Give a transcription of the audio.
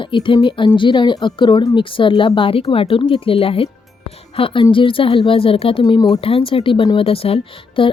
इथे मी अंजीर आणि अक्रोड मिक्सरला बारीक वाटून घेतलेले आहेत. हा अंजीरचा हलवा जर का तुम्ही मोठ्यांसाठी बनवत असाल तर.